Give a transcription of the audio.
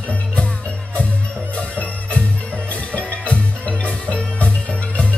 (no speech)